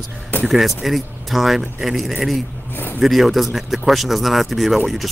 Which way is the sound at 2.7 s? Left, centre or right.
Left.